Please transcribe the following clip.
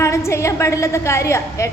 ചെയ്യാൻ പാടില്ലാത്ത കാര്യമാണ്.